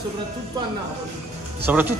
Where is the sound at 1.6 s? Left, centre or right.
Centre.